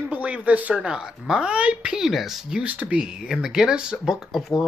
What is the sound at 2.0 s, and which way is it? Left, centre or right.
Speech, centre.